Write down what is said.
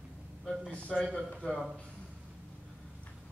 Let me say that.